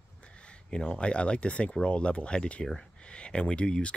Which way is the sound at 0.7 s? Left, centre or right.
Centre.